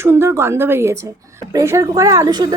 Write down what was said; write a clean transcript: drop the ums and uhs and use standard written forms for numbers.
সুন্দর গন্ধ বেরিয়েছে। প্রেশার কুকারে আলু সেদ্ধ।